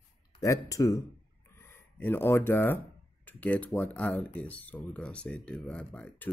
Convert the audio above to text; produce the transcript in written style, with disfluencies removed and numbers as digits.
that 2 in order to get what R is. So we're going to say divide by 2.